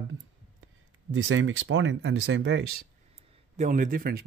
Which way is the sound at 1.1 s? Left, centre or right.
Right.